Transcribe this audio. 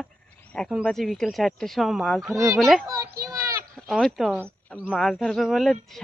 এখন বাজে বিকেল 4টের সময় মাছ ধরবে বলে, ওই তো মাছ ধরবে বলে।